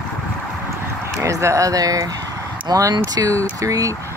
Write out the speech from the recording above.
Here's the other 1, 2, 3.